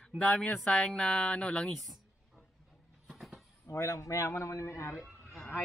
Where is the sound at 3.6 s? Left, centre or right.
Left.